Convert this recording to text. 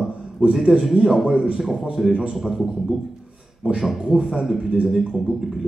Aux États-Unis, alors moi je sais qu'en France les gens ne sont pas trop Chromebook. Moi je suis un gros fan depuis des années de Chromebook, depuis